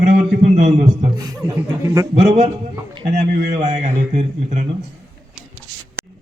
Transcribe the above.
डोंगरावरती पण जाऊन बसतो, बरोबर? आणि आम्ही वेळ वाया घालवतोय मित्रांनो.